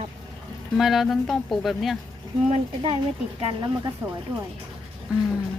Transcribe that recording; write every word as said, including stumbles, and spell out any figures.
ทำไมเราต้องต้องปลูกแบบเนี้ย มันจะได้ไม่ติดกันแล้วมันก็สวยด้วย อืม